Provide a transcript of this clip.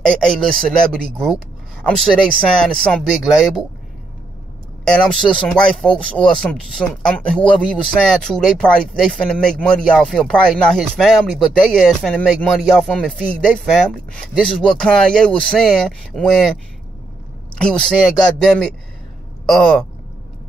A-list celebrity group. I'm sure they signed to some big label. And I'm sure some white folks or some whoever he was signed to, they finna make money off him. Probably not his family, but they ass finna make money off him and feed their family. This is what Kanye was saying when he was saying, God damn it,